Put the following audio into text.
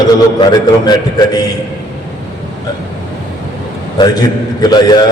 जो कार्यक्रम या ठिकाणी आयोजित केला, या.